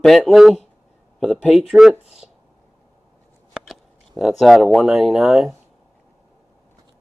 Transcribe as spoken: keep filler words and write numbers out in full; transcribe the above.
Bentley for the Patriots. That's out of one ninety-nine.